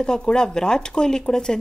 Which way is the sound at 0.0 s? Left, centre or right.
Centre.